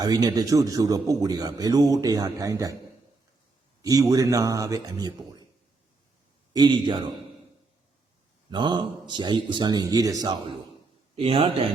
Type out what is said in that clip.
ဒါပေမဲ့တချို့တချို့တော့ပုဂ္ဂိုလ်တွေကဘယ်လိုတရားထိုင်တိုင်းဒီဝေဒနာပဲအမြစ်ပေါ်တယ်။အဲ့ဒီကြတော့နော်ဆရာကြီးဦးစန်းလင်းရေးတဲ့စာအုပ်လို့တရားတိုင်။